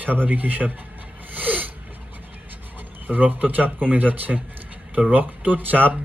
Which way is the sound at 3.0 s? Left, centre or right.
Right.